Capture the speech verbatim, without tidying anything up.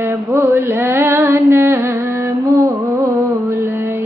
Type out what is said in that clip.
बोलन मोल।